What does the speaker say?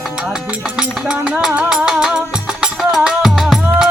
আদি ঠিকানা।